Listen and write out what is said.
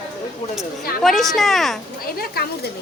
করিস না। এবারে কামড় দেবে।